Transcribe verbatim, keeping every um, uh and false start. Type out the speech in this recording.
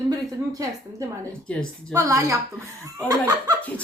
Biriktirdim, kestim değil mi anne? Kesti canım. Vallahi yaptım. Ona.